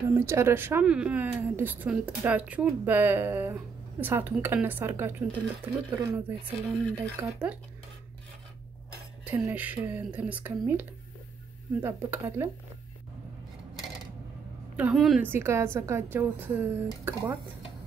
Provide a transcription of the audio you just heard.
በመጨረሻም ድስቱን ጥዳችሁ በእሳቱን ቀነስ አድርጋችሁ እንትን ብትሉ ጥሩ ነው። ዘይት ስለሆነ እንዳይቃጠል ትንሽ እንትን እስከሚል እንጠብቃለን። አሁን እዚህ ጋር ያዘጋጀሁት ቅባት።